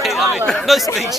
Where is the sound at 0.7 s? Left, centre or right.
Centre.